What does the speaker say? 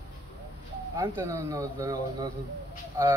Antes nos